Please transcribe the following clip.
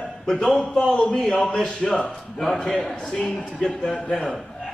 But don't follow me, I'll mess you up. I can't seem to get that down.